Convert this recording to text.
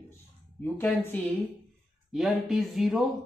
You can see here it is 0.